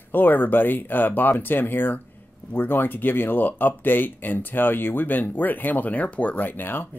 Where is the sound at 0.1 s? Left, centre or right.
Left.